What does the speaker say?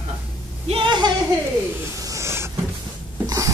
Yay!